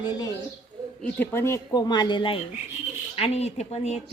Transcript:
आलेले आहे. इथे पण एक कोंब आलेला आहे आणि इथे पण एक.